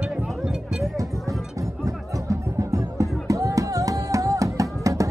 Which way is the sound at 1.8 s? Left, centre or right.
Right.